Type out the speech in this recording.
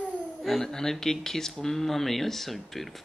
And a big kiss for mummy. You're so beautiful.